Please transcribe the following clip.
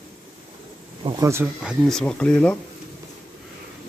بقات واحد النسبة قليله.